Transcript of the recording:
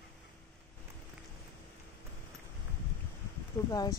Ito guys.